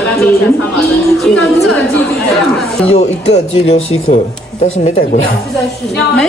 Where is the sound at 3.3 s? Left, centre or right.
Centre.